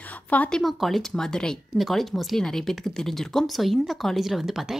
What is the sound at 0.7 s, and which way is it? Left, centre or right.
Speech, centre.